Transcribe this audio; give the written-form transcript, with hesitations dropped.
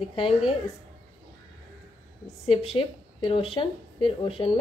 दिखाएंगे। इस शिप, फिर ओशन, फिर ओशन में।